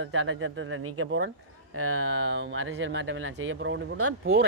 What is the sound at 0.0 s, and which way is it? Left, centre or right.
Speech, right.